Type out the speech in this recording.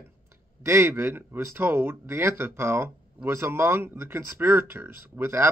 David was told the Ahithophel was among the conspirators with